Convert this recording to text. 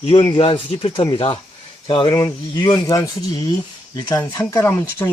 이온교환 수지 필터입니다. 자, 그러면 이온교환 수지 일단 상가를 한번 측정해.